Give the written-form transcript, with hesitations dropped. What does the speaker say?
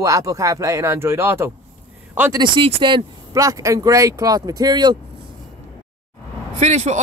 Apple CarPlay and Android Auto. Onto the seats then, black and grey cloth material. Finished with